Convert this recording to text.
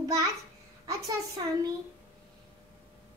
A czasami.